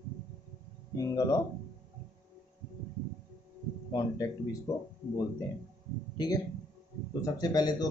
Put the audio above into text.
Angle of contact भी इसको बोलते हैं, ठीक है। तो सबसे पहले तो